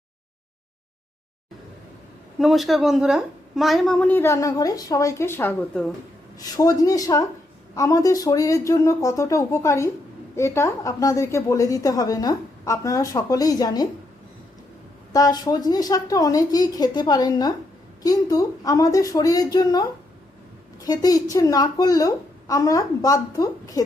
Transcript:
নমস্কার বন্ধুরা, মায়ের মামনির রান্নাঘরে সবাইকে স্বাগত। সজনে শাক আমাদের শরীরের জন্য কতটা উপকারী এটা আপনাদেরকে বলে দিতে হবে না, আপনারা সকলেই জানেন। তা সজনে শাকটা অনেকেই খেতে পারেন না, কিন্তু আমাদের শরীরের জন্য খেতে ইচ্ছে না করলেও আমরা বাধ্য খেতে।